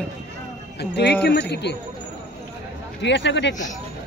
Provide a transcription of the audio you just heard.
तुझी किंमत किती आहे? तुझ्या सगळं आहे का?